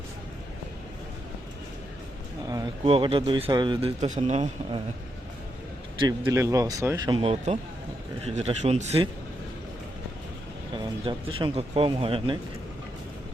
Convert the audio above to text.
Kuakata 2 service দিতেছে না, trip দিলে লস হয় সম্ভবত, যেটা শুনছি, কারণ যাত্রী সংখ্যা কম হয় অনেক।